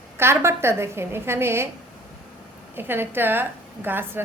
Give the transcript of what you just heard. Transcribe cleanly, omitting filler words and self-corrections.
কারবারটা দেখেন, এখানে এখানে একটা গাছ।